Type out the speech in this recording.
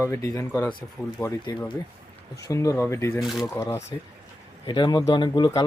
ভাবে ডিজাইন করা আছে ফুল বডিতে, এইভাবে খুব সুন্দরভাবে ডিজাইনগুলো করা আছে। এটার মধ্যে অনেকগুলো কালার।